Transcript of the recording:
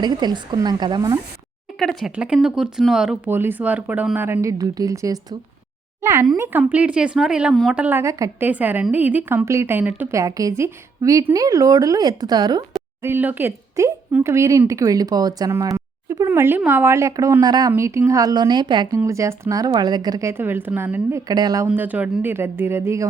అడిగి తెలుసుకున్నాం కదా మనం. ఇక్కడ చెట్ల కింద కూర్చున్న వారు పోలీసు వారు కూడా ఉన్నారండి డ్యూటీలు చేస్తూ. ఇలా అన్నీ కంప్లీట్ చేసిన వారు ఇలా మూటల్లాగా కట్టేశారండి. ఇది కంప్లీట్ అయినట్టు ప్యాకేజీ. వీటిని లోడులు ఎత్తుతారు, లారీల్లోకి ఎత్తి ఇంకా వీరి ఇంటికి వెళ్ళిపోవచ్చు అన్నమాట. ఇప్పుడు మళ్ళీ మా వాళ్ళు ఎక్కడ ఉన్నారా, ఆ మీటింగ్ హాల్లోనే ప్యాకింగ్లు చేస్తున్నారు. వాళ్ళ దగ్గరికి అయితే వెళ్తున్నానండి. ఇక్కడ ఎలా ఉందో చూడండి, రద్దీ రద్దీగా.